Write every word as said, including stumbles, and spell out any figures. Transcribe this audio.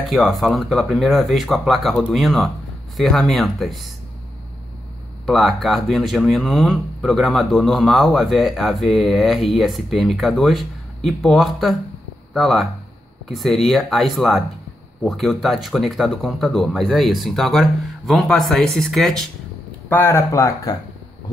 Aqui, ó, falando pela primeira vez com a placa Arduino, ó, ferramentas, placa Arduino Genuíno um, programador normal, A V R I S P M K dois e porta, tá lá, que seria a Slab, porque eu tá desconectado do computador, mas é isso. Então agora vamos passar esse sketch para a placa.